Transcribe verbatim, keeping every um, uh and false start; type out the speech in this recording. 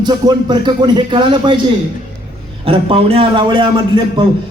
कोण परक कोण हे कळायला पाहिजे. अरे, पाहुण्या रावळ्यामधले.